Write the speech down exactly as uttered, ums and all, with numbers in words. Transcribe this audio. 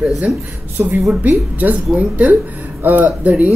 Present. So we would be just going till uh, the range.